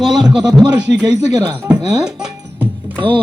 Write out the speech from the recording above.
বলার কথা তোমার শিখাইছে কেরা? হ্যাঁ। ও।